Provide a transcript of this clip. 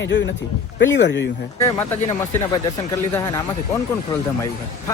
જોયું નથી, પહેલી વાર જોયું છે. માતાજીના મસ્તીના ભાઈ દર્શન કરી લીધા છે અને આમાંથી કોણ કોણ ખોડલધામ આવ્યું છે?